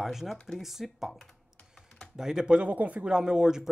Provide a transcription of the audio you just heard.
Página principal. Daí depois eu vou configurar o meu WordPress.